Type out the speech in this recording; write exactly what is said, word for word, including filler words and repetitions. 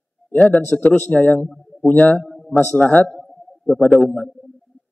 Ya, dan seterusnya yang punya maslahat kepada umat.